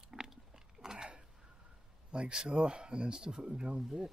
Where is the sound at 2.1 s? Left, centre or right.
Right.